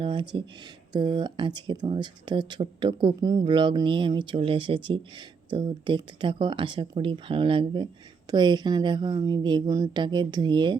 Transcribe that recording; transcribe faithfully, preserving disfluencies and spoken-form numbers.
আছি। তো আজকে তোমাদের সাথে ছোট্ট কুকিং ব্লগ নিয়ে আমি চলে এসেছি। তো দেখতে থাকো, আশা করি ভালো লাগবে। তো এখানে দেখো আমি বেগুনটাকে ধুয়ে।